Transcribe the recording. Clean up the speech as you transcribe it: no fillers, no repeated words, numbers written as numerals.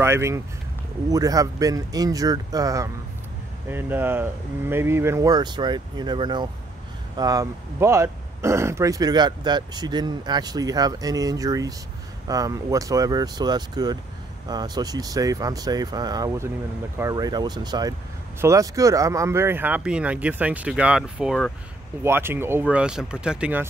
Driving would have been injured, and maybe even worse, right? You never know. But praise be to God that she didn't actually have any injuries whatsoever, so that's good. So she's safe, I'm safe. I wasn't even in the car, right? I was inside. So that's good. I'm very happy, and I give thanks to God for watching over us and protecting us.